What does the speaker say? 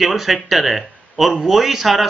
केवल फैक्टर है और वही सारा।